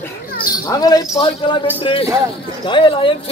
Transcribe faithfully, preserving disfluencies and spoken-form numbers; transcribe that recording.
மகளை பார்க்கலாம் என்று கைலாயம்.